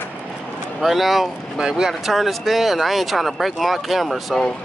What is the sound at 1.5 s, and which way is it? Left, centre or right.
Speech, centre.